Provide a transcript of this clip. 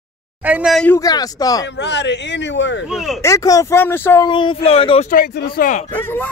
Ain't nothing you got stock. Can ride it anywhere. Look. It come from the showroom floor and go straight to the shop. That's a lie.